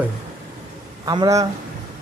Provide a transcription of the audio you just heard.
আমরা।